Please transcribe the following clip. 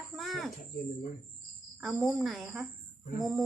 มาก ชัดเจนเลยนะ เอามุมไหนคะมุม